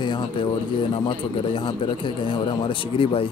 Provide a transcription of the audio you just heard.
यहाँ पे और ये इनामात वगैरह यहाँ पे रखे गए हैं। और हमारे शिगरी भाई।